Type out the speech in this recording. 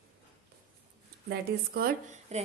That is called.